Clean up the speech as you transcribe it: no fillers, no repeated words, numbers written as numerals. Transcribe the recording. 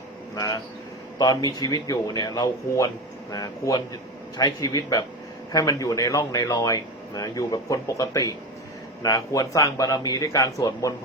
นะ ตอนมีชีวิตอยู่เนี่ยเราควรนะควรใช้ชีวิตแบบให้มันอยู่ในร่องในรอยนะอยู่แบบคนปกติ นะควรสร้างบารมีด้วยการสวดมนต์